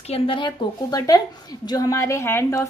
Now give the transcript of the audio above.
इसके अंदर है कोको बटर जो हमारे हैंड और